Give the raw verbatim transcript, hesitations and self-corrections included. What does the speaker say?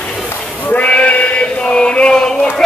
Brave on a